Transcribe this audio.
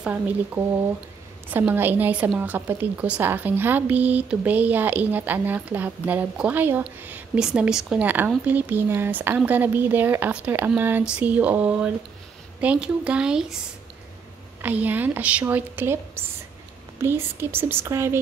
Family ko, sa mga inay, sa mga kapatid ko, sa aking hubby, to Bea, ingat anak, love na love ko kayo. Miss na miss ko na ang Pilipinas. I'm gonna be there after a month. See you all. Thank you guys. Ayan, a short clips. Please keep subscribing.